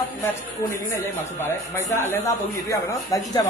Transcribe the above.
Mat ကိုနေမင်းနဲ့ရိုက်မှာဖြစ်ပါတယ်။မိုက်စားအလဲစားပုံကြီးတွေ့ရမယ်နော်။လိုက်ကြည့်ကြပါ။